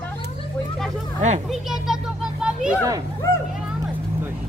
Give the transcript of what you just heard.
Ninguém tá tocando pra mim?